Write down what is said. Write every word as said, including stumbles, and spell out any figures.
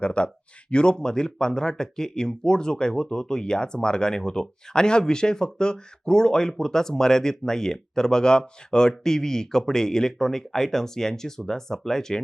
करतात. युरोपमधील पंधरा टक्के इम्पोर्ट जो काही होतो तो याच मार्गाने होतो. आणि हा विषय फक्त क्रूड ऑइल पुरताच मर्यादित नाहीये, तर बघा, टी व्ही, कपडे, इलेक्ट्रॉनिक आयटम्स यांची सुद्धा सप्लाय चेन.